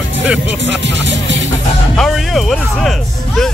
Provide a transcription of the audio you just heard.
Too. How are you? What is this?